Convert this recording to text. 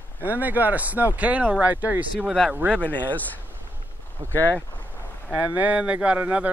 And then they got a snowcano right there. You see where that ribbon is, okay? And then they got another